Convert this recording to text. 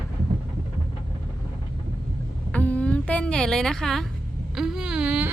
เต้นใหญ่เลยนะคะ อือหือ